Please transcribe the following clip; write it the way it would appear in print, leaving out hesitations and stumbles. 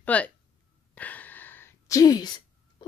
But, jeez.